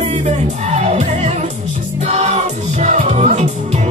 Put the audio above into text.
Man, she stole the show.